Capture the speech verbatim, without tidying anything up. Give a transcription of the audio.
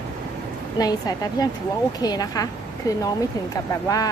ในสายตาพี่ช่างถือว่าโอเคนะคะ คือน้องไม่ถึงกับแบบว่า